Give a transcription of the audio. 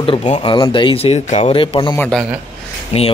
போட்டிருப்போம். அதெல்லாம் தயவு செய்து கவரே பண்ண மாட்டாங்க. நீங்கள்.